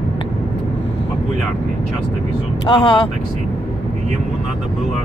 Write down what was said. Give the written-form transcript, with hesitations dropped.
Популярный, часто везут на такси. И ему надо было.